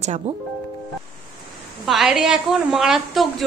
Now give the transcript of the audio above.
যাব। বাইরে এখন মারাত্মক।